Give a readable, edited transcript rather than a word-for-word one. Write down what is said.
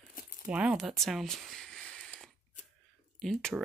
Wow, that sounds interesting.